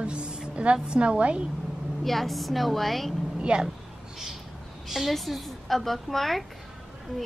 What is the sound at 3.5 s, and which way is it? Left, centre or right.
Speech, right.